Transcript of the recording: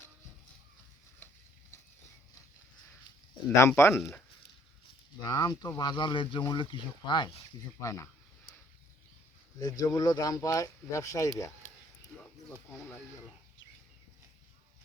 দাম পান? দাম তো বাজার ন্যায্য মূল্য কৃষক পায়? কৃষক পায় না। ন্যায্য মূল্য দাম পায় ব্যবসায়ীরা। কম লাগে গেল।